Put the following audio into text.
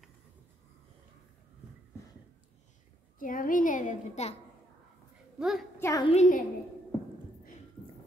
Caminin evi bu da. Bu caminin evi.